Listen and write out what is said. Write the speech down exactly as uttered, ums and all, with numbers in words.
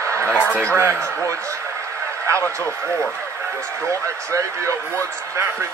Nice Arm takedown. Drags Woods out onto the floor. Just caught Xavier Woods napping.